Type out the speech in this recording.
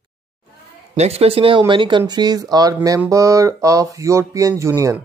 Next question है, how many countries are member of European Union?